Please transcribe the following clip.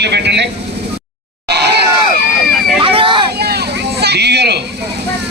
పెట్టండి. డి గారు.